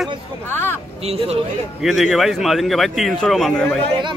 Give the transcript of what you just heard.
300 रुपये। ये देखिए भाई इस मार्जिन के भाई 300 रुपये मांग रहे हैं भाई।